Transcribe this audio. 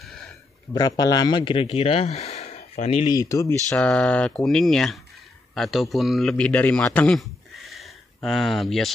Berapa lama kira-kira vanili itu bisa kuning ya, ataupun lebih dari matang? Nah, biasa.